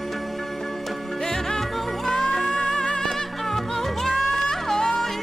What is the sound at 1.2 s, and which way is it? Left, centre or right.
Music, centre.